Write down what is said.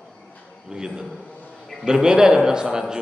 Begitu. Berbeda dengan sholat.